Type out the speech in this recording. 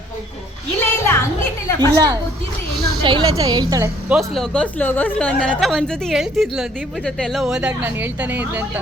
ಇಲ್ಲ ಇಲ್ಲ, ಹಂಗೇನಿಲ್ಲ. ಇಲ್ಲ. ಗೊತ್ತಿದ್ರೆ ಏನೋ. ಶೈಲಜಾ ಹೇಳ್ತಾಳೆ, "Go slow, go slow, go slow" ಅಂತ. ನನ್ನ ಹತ್ರ ಒಂದ್ಸತಿ ಹೇಳ್ತಿದ್ಲು, ದೀಪು ಜೊತೆ ಎಲ್ಲ ಹೋದಾಗ ನಾನು ಹೇಳ್ತಾನೆ ಇದ್ದೆ ಅಂತ.